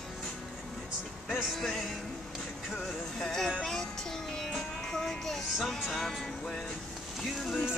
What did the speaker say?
And it's the best thing that could have happened. Sometimes when you lose.